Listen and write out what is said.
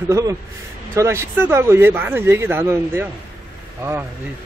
너무 저랑 식사도 하고 많은 얘기 나눴는데요. 아,